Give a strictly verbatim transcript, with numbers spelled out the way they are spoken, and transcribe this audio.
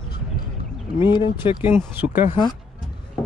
Miren, chequen su caja.